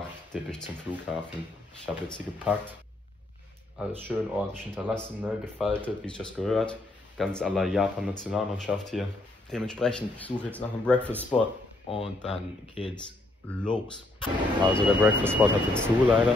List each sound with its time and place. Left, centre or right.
0.3 s speech: centre
4.0 s speech: centre
11.9 s speech: centre
14.2 s speech: centre